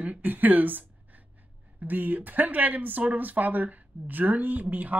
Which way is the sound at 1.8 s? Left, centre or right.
Right.